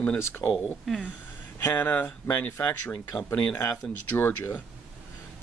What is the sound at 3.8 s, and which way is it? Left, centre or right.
Speech, centre.